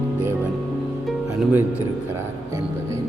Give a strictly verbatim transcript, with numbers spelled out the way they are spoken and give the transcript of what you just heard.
தேவன் அனுமதித்திருக்கிறார் என்பதை.